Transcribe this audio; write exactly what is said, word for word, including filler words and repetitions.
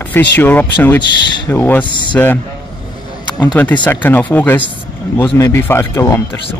Fissure eruption, which was uh, on twenty-second of August, was maybe five kilometers.